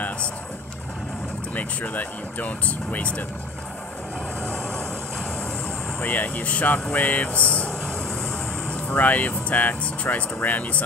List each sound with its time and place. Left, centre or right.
1.5 s speech: left
5.9 s speech: left
8.8 s speech: left